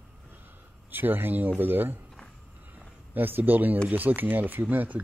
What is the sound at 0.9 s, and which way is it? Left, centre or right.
Speech, right.